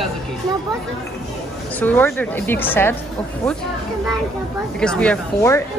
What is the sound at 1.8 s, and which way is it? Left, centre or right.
Speech, centre.